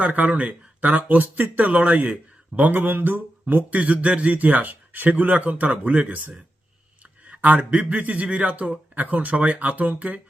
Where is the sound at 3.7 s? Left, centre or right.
Right.